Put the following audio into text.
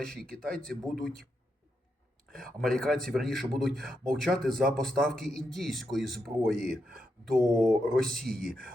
І китайці будуть, американці, верніше, будуть мовчати за поставки індійської зброї до Росії.